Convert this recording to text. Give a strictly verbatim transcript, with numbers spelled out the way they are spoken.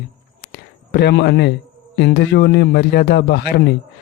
પ્રેમ અને ઇન્દ્રિયોની મર્યાદા બહારની.